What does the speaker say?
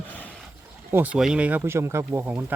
โอ้สวยจริงเลยครับผู้ชมครับวัวของคุณตา